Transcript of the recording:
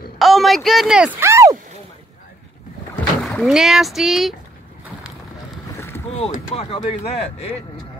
Oh my goodness! Ow! Nasty. Holy fuck, how big is that? 8?